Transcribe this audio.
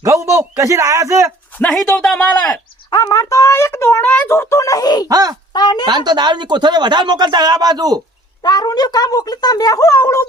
ઘઉં બહુ કશી લાયા છે? નહીં તો મારે. અમાર તો એક દોણો જોડતો નહીં. હા. તાને. તાન તો દારૂની કોથળીઓ વધારે મોકલતા આ બાજુ. દારૂની કામ મોકલી તમે હું આવડું.